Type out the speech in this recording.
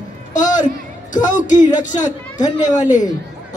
और गौ की रक्षा करने वाले।